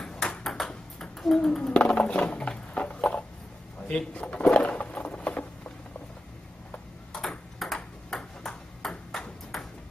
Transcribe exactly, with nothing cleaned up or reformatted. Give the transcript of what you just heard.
Eight.